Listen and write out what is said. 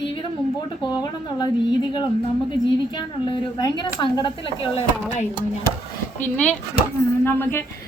ജീവിതം മുമ്പോട്ട് പോകണം എന്നുള്ള രീതികളും നമുക്ക് ജീവിക്കാനുള്ള ഒരു ഭയങ്കര സങ്കടത്തിലൊക്കെയുള്ള ഒരാളായിരുന്നു ഞാൻ. പിന്നെ നമുക്ക്.